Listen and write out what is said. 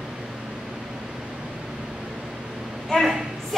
Emmett, sit.